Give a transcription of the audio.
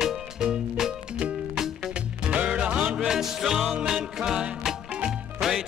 Heard 100 strong men cry, pray.